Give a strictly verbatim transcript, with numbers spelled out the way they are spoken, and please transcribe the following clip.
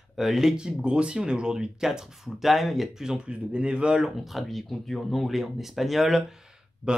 Euh, l'équipe grossit, on est aujourd'hui quatre full-time, il y a de plus en plus de bénévoles, on traduit du contenu en anglais, en espagnol.